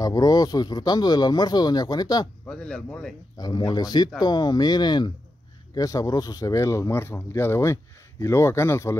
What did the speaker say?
Sabroso, disfrutando del almuerzo de doña Juanita. Pásele al mole. Al molecito, miren. Qué sabroso se ve el almuerzo el día de hoy. Y luego acá en el sol.